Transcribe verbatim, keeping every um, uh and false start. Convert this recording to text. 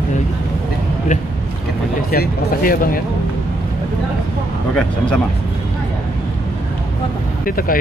Ada lagi? Udah. Oke, siap. Makasih ya Bang ya. Oke, sama-sama. Ini terkait.